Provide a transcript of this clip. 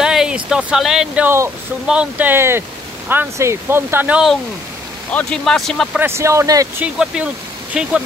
Sto salendo sul monte, anzi Fontanon. Oggi massima pressione 5 più 5.